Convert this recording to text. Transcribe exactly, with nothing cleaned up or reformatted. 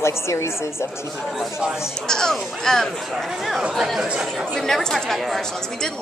Like series of T V commercials. Oh, um, I don't know. We've never talked about commercials. We did.